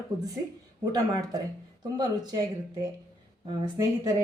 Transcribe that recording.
ಕುದಿಸಿ ಊಟ ಮಾಡ್ತಾರೆ. ತುಂಬ ರುಚಿಯಾಗಿರುತ್ತೆ ಸ್ನೇಹಿತರೆ.